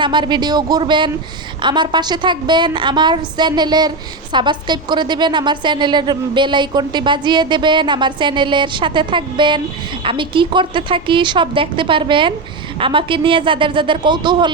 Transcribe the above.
আমার ভিডিও ঘুরবেন, আমার পাশে থাকবেন, আমার চ্যানেলের সাবস্ক্রাইব করে দেবেন, আমার চ্যানেলের বেল আইকনটি বাজিয়ে দেবেন, আমার চ্যানেলের সাথে থাকবেন। আমি কি করতে থাকি সব দেখতে পারবেন। আমাকে নিয়ে যাদের যাদের কৌতূহল।